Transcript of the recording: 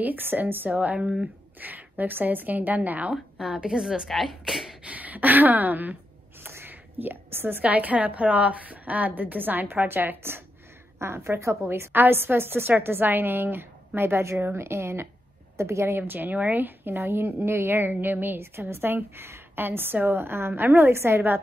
Weeks, and so I'm really excited it's getting done now because of this guy. Yeah, so this guy kind of put off the design project for a couple weeks. I was supposed to start designing my bedroom in the beginning of January, you know, new year, new me kind of thing. And so I'm really excited about